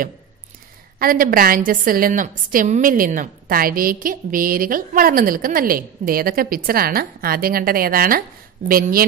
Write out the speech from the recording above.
അതിന്റെ ബ്രാഞ്ചസിൽ നിന്നും സ്റ്റെമ്മിൽ നിന്നും താഴേക്ക് വേരുകൾ വളർന്നു നിൽക്കുന്നല്ലേ? ഇത് ഏതൊക്കെ പിക്ചറാണ്? ആദ്യം കണ്ടത് ഏതാണ്? ബനിയൻ.